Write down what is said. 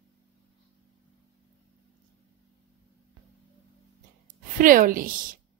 Fröhlich.